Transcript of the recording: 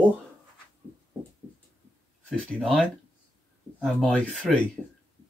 59, and my 3.